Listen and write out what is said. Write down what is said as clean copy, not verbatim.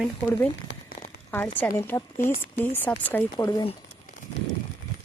করবেন, আর চ্যানেলটা please please subscribe করবেন।